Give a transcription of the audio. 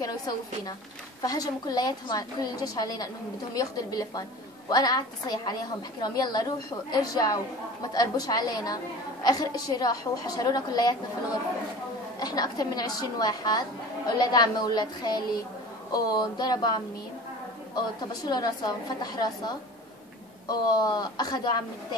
كانوا يسووا فينا. فهجموا كلياتهم، كل الجيش علينا انهم بدهم ياخذوا البلفون، وأنا قعدت أصيح عليهم بحكي لهم يلا روحوا ارجعوا ما تقربوش علينا. آخر إشي راحوا حشرونا كلياتنا في الغرفة، إحنا أكثر من 20 واحد، أولاد عمي وأولاد خالي، وضربوا عمي وطبشوا له راسه وانفتح راسه، وأخذوا عمي.